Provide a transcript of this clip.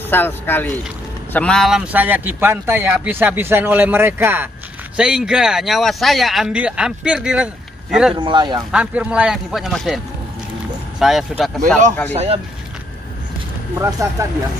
Kesal sekali. Semalam saya dibantai habis-habisan oleh mereka, sehingga nyawa saya hampir melayang. Hampir melayang dibuatnya Mas Den. Saya sudah kesal sekali. Saya merasakan ya.